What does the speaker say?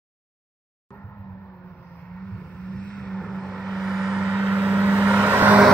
(no speech)